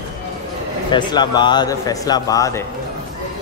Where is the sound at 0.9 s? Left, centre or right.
Centre.